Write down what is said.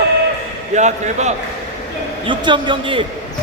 야, 대박. 6점 경기.